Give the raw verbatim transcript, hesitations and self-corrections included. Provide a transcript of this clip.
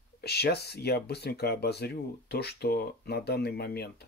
Сейчас я быстренько обозрю то, что на данный момент.